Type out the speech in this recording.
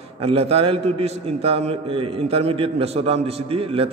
And lateral to this intermediate mesoderm, this is the